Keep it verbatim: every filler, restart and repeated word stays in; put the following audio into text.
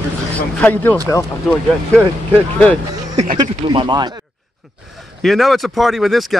How you doing, Bill? I'm doing good. Good, good, good. I just blew my mind. You know it's a party with this guy.